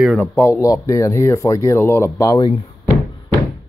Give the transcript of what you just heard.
And a bolt lock down here if I get a lot of bowing.